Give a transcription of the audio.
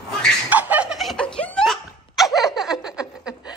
Ok, non.